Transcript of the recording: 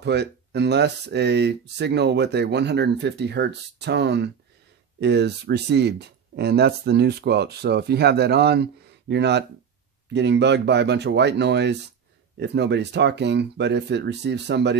Output unless a signal with a 150 hertz tone is received, and that's the NuSquelch. So if you have that on, you're not getting bugged by a bunch of white noise if nobody's talking, but if it receives somebody